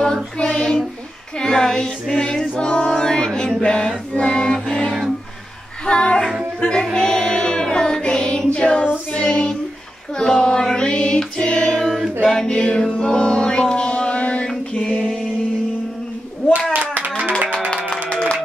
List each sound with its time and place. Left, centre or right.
0.0 s child singing: centre
1.4 s a sound: centre
3.6 s music: centre
5.9 s child singing: centre
6.6 s music: centre
9.1 s child singing: centre
12.3 s music: centre
16.7 s clapping: right